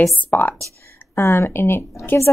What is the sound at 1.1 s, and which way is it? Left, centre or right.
Speech, left.